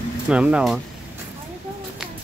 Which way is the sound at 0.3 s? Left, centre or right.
Centre.